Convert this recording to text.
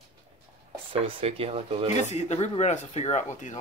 So sick, you have like a little... The Ruby Red has to figure out what these